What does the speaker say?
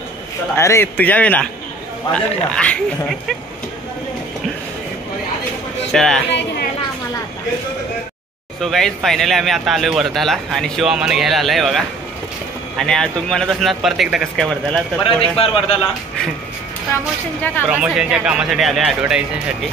अरे तुझ्या विना. चला. घ्यायला आम्हाला आता. So guys, finally आम्ही आता आलोय वर्धाला आणि शिव आम्हाला घ्यायला आलाय बघा. आणि आज तुम्ही म्हणत असणार परत एकदा कसं काय वर्धाला, तर परत एक बार वर्धाला. प्रमोशनच्या प्रमोशनच्या कामासाठी आलोय, ॲडव्हर्टाईजसाठी.